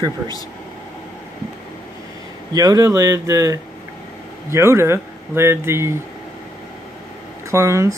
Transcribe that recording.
Troopers. Yoda led the clones.